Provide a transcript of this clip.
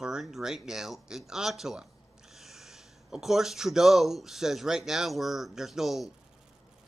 Occurring right now in Ottawa. Of course, Trudeau says right now there's no